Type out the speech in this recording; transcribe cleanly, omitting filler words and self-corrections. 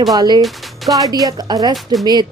वाले cardiac arrest में।